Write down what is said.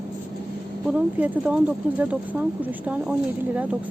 Bunun fiyatı da 19 lira 90 kuruştan 17 lira 90.